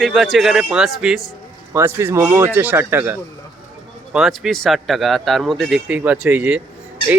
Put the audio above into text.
দেখতেই পাচ্ছ এখানে 5 পিস মোমো হচ্ছে 60 টাকা, 5 পিস 60 টাকা। আর তার মধ্যে দেখতেই পাচ্ছ এই যে এই।